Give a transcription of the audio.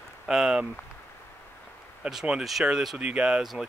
I just wanted to share this with you guys and let